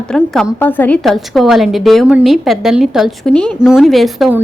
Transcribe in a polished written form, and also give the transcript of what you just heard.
మాత్రం కంపల్సరీ తలుచుకోవాలండి. దేవుణ్ణి పెద్దల్ని తలుచుకుని నూనె వేస్తూ.